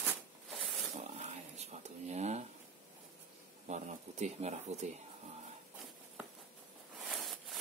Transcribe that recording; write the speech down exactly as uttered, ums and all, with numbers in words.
Wah, ini sepatunya warna putih, merah putih. Wah.